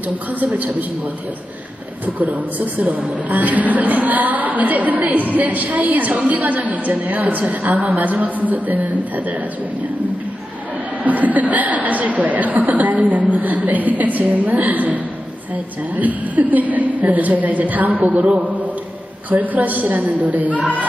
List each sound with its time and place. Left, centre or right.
0.3 s a woman's voice: right
2.0 s a woman's voice: right
11.1 s a woman's voice: right